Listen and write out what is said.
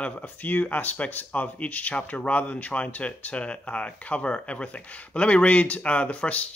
Of a few aspects of each chapter rather than trying to cover everything. But let me read the first